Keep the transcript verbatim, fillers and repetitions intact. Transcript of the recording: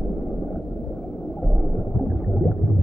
(no speech)